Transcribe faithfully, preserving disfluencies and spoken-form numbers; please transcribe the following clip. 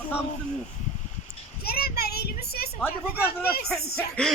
Adamsınız. Kerem, ben elimi suya sokacağım. Hadi bu kadar.